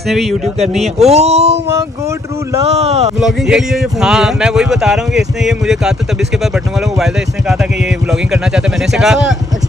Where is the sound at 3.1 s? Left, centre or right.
Centre.